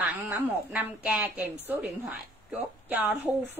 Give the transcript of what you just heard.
Tặng mã 15K kèm số điện thoại chốt cho Thu.